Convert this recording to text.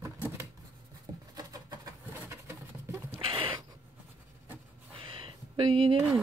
What are you doing?